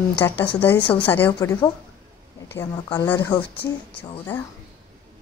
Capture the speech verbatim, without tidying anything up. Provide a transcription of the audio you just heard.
ଚାରିଟା ସୁଦ୍ଧା ହିଁ ସବୁ ସାରିବାକୁ ପଡ଼ିବ। ଏଠି ଆମର କଲର୍ ହେଉଛି ଚଉରା।